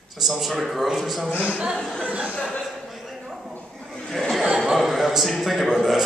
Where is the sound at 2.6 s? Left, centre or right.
Centre.